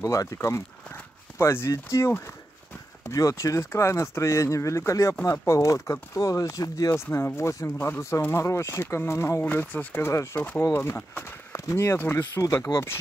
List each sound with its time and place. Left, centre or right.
0.0 s speech: left
6.9 s speech: left
9.4 s speech: left
11.5 s speech: left
12.4 s speech: left